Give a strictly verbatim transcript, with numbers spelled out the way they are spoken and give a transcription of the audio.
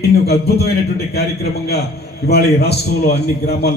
దీన్ని ఒక అద్భుతమైనటువంటి కార్యక్రమంగా ఇవాళ ఈ రాష్ట్రంలో అన్ని గ్రామాల్లో.